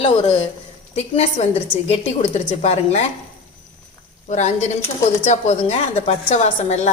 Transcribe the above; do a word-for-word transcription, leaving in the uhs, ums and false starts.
ஒரு திக்னஸ் வந்துருச்சு, கெட்டி கொடுத்துருச்சு பாருங்களேன். ஒரு அஞ்சு நிமிஷம் கொதிச்சா போதுங்க, அந்த பச்சை வாசம் எல்லாம்.